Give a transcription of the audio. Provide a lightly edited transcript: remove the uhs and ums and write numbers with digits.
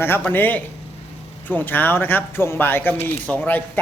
นะครับวันนี้ ช่วงเช้านะครับ ช่วงบ่ายก็มีอีก 2 ราย